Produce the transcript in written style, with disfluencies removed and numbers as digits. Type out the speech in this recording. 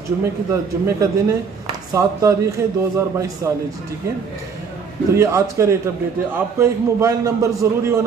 जुम्मे का दिन है, 7 तारीख है, 2022 साल है, ठीक है। तो ये आज का रेट अपडेट है। आपका एक मोबाइल नंबर ज़रूरी होना।